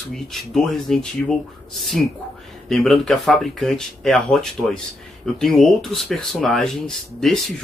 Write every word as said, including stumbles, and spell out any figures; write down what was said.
Switch do Resident Evil cinco. Lembrando que a fabricante é a Hot Toys. Eu tenho outros personagens desse jogo.